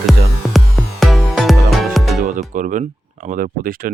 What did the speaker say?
চান তারা আমাদের সাথে যোগাযোগ করবেন। আমাদের প্রতিষ্ঠান।